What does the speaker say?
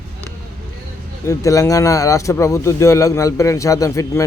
తెలంగాణ రాష్ట్ర ప్రభుత్వ ఉద్యోగులకు 42% ఫిట్మెంట్.